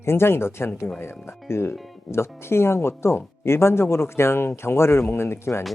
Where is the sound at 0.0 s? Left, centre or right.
Left.